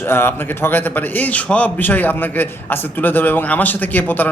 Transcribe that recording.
আপনাকে ঠকাইতে পারে, এই সব বিষয় আপনাকে আজকে তুলে ধরবো এবং আমার সাথে কে প্রতারণা।